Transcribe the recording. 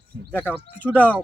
দেখা কিছুটা।